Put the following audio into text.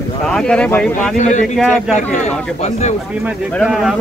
कहाँ करे भाई, पानी में देख के आए आप जाके वहाँ के बंद है, उसी में देख के आए आप।